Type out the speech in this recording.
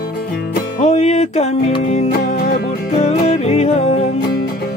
Oya kami nebut kelebihan.